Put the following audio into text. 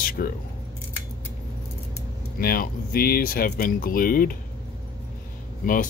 Screw. Now, these have been glued. Most